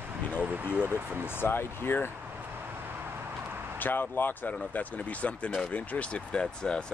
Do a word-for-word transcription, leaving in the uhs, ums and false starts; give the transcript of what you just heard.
An overview of it from the side here. Child locks, I don't know if that's gonna be something of interest, if that's uh,